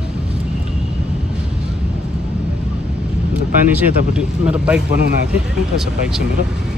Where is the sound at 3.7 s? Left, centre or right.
Centre.